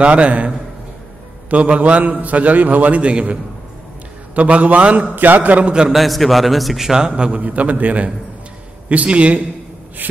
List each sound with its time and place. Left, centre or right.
0.0 s a man's voice: right
1.5 s a man's voice: right
3.0 s a man's voice: right
4.4 s a man's voice: right
4.9 s a man's voice: right
5.6 s a man's voice: right
5.9 s a man's voice: centre
6.9 s a man's voice: centre
7.3 s a man's voice: right